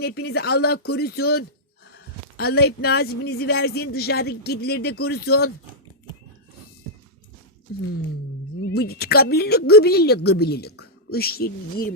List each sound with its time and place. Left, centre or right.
0.0 s a woman's voice: left
8.7 s a woman's voice: left